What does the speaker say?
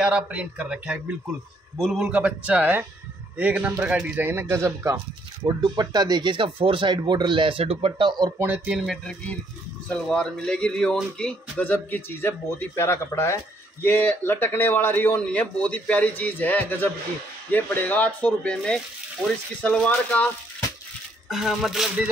प्यारा प्रिंट कर रखा है, बिल्कुल बुलबुल का बच्चा है, एक नंबर का डिजाइन है गजब का। और दुपट्टा देखिए इसका, 4 side border less है दुपट्टा, और 2.75 मीटर की सलवार मिलेगी रियोन की, गजब की चीज़ है, बहुत ही प्यारा कपड़ा है। ये लटकने वाला रियोन नहीं है, बहुत ही प्यारी चीज़ है गजब की। ये पड़ेगा 800 रुपये में। और इसकी सलवार का मतलब डिजाइन।